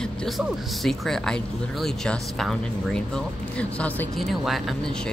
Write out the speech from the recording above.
This is a secret I literally just found in Greenville. So I was like, you know what? I'm gonna show